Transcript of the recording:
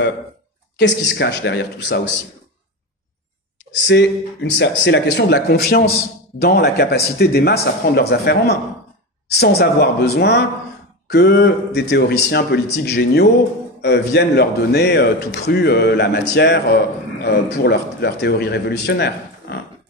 Qu'est-ce qui se cache derrière tout ça aussi? C'est la question de la confiance dans la capacité des masses à prendre leurs affaires en main, sans avoir besoin que des théoriciens politiques géniaux viennent leur donner tout cru la matière pour leur théorie révolutionnaire. Hein.